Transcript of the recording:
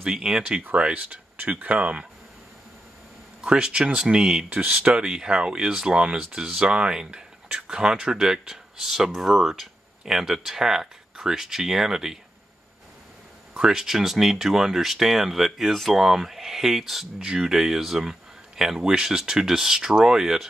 The Antichrist to come. Christians need to study how Islam is designed to contradict, subvert, and attack Christianity. Christians need to understand that Islam hates Judaism and wishes to destroy it.